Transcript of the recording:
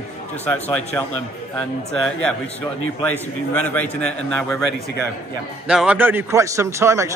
Just outside Cheltenham, and yeah, we've just got a new place, we've been renovating it, and now we're ready to go. Yeah. Now, I've known you quite some time actually.